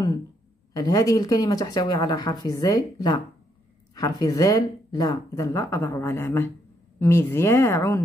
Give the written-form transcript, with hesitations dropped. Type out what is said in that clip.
هل هذه الكلمة تحتوي على حرف الزاي؟ لا. حرف الذال؟ لا. إذا لا أضع علامة. مذياع.